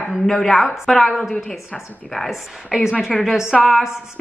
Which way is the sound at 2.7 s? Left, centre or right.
Centre.